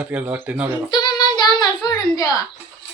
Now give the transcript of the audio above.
वाटते नवऱ्याला. तुम्ही म्हणजे आम्हाला सोडून द्यावा.